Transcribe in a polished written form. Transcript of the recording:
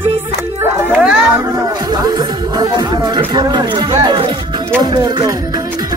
চলবে এরকম।